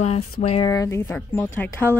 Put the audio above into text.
Glassware, these are multicolored.